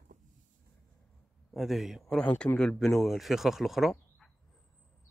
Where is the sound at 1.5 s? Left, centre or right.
Centre.